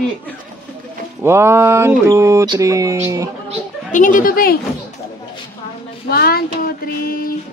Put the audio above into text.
1, 2, 3. Tingin dito, be. 1, 2, 3.